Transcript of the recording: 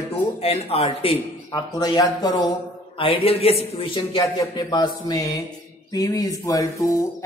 To nRT। आप थोड़ा याद करो, ideal gas equation क्या थी अपने पास में? PV equal to